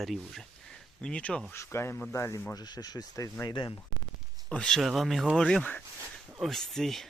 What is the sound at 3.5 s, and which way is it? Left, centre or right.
Speech, left.